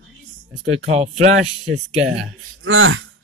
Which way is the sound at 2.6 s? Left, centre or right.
Right.